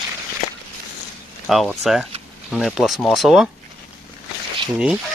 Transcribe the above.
А оце не пластмасова? Ні.